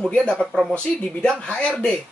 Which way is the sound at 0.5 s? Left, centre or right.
Centre.